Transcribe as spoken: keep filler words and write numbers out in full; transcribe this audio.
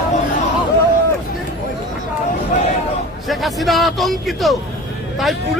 শেখ হাসিনা আতঙ্কিত, তাই পুলিশ।